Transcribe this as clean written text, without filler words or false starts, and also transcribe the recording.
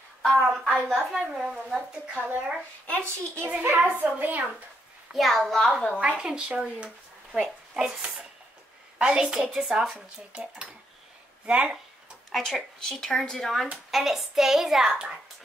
I love my room. I love the color. And she even has a lamp. Yeah, a lava lamp. I can show you. Wait, I just take this off and shake it. Okay. Then she turns it on. And it stays up.